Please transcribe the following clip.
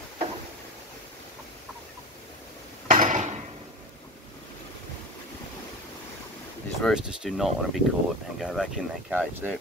These roosters do not want to be caught and go back in their cage. They're